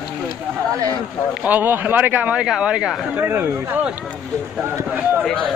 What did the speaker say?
Allah, mari Kak, mari Kak, mari Kak. Terus.